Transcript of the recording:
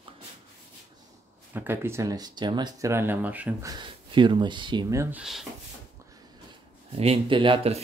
Накопительная система, стиральная машинка фирмы Siemens, вентилятор.